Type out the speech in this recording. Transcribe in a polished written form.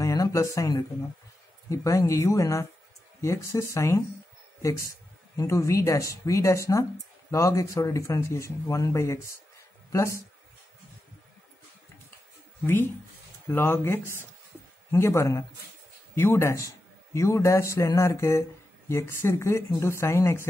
ஏன்னா plus sine இருக்குங்க. இப்போ இங்கே யூ என்ன? X sine x into v dash. V டேஷ்னா log எக்ஸோட differentiation 1 by x plus v log x. இங்கே பாருங்க, you dash, you டேஷில் என்ன இருக்குது? எக்ஸ் இருக்குது, into sine x.